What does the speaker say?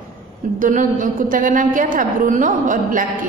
दोनों कुत्ता का नाम क्या था? ब्रूनो और ब्लैकी।